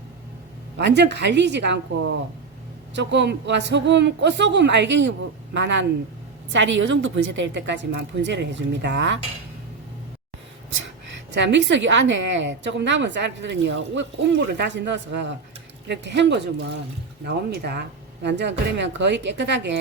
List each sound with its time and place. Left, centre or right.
0.8 s a woman's voice: right
11.3 s a woman's voice: right